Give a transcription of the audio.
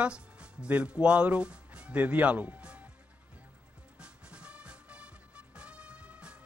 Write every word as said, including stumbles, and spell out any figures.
Del cuadro de diálogo.